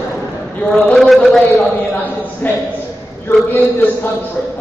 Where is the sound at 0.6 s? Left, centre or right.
Centre.